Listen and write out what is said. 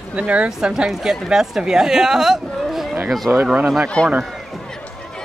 The nerves sometimes get the best of you. Yeah. Megazoid running that corner.